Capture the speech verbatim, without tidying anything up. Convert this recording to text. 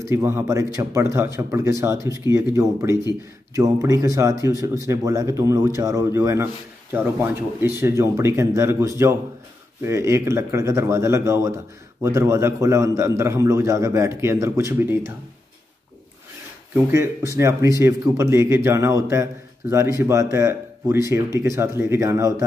थी। वहाँ पर एक छप्पड़ था, छप्पड़ के साथ ही उसकी एक झोंपड़ी थी। झोंपड़ी के साथ ही उस, उसने बोला कि तुम लोग चारों जो है ना, चारों पांचों इस झोंपड़ी के अंदर घुस जाओ। एक लकड़ का दरवाज़ा लगा हुआ था, वो दरवाज़ा खोला, अंदर, अंदर हम लोग जाकर बैठ के, अंदर कुछ भी नहीं था, क्योंकि उसने अपनी सेफ के ऊपर लेके जाना होता है तो ज़ाहिर सी बात है पूरी सेफ्टी के साथ लेके जाना होता है।